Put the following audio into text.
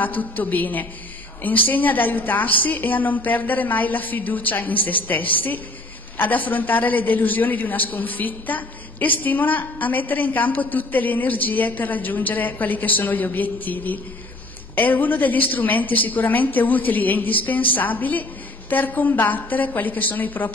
Tutto bene. Insegna ad aiutarsi e a non perdere mai la fiducia in se stessi, ad affrontare le delusioni di una sconfitta e stimola a mettere in campo tutte le energie per raggiungere quelli che sono gli obiettivi. È uno degli strumenti sicuramente utili e indispensabili per combattere quelli che sono i propri